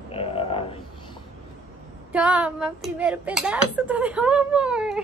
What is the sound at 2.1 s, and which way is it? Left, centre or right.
Speech, centre.